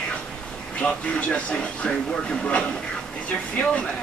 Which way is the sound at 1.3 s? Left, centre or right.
Centre.